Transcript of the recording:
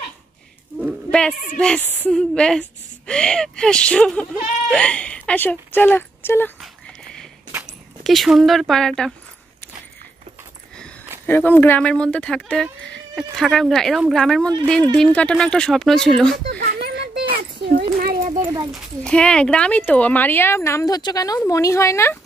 ব্যাস ব্যাস ব্যাস, আসো আসো, চলো চলো। কি সুন্দর পাড়াটা। এরকম গ্রামের মধ্যে থাকা, এরকম গ্রামের মধ্যে দিন কাটানো একটা স্বপ্ন ছিল। হ্যাঁ গ্রামই তো। মারিয়া নাম ধরছো কেন, মনি হয় না?